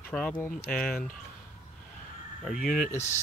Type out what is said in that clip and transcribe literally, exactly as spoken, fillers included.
Problem, and our unit is